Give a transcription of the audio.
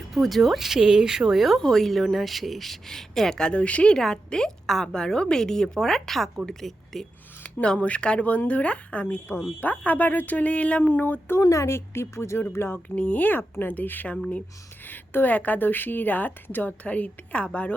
পুজো শেষ হয়েও হইল না শেষ। একাদশী রাতে আবারও বেরিয়ে পড়া ঠাকুর দেখতে। নমস্কার বন্ধুরা, আমি পম্পা, আবারও চলে এলাম নতুন আরেকটি পুজোর ব্লগ নিয়ে আপনাদের সামনে। তো একাদশী রাত যথারীতি আবারও।